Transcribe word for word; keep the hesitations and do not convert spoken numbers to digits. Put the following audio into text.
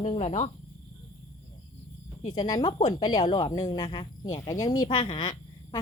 นึงแล้วเนาะ ที่ฉะนั้นมาพ่นไปแล้วรอบหนึงนะคะ เนี่ยก็ยังมีพาหะ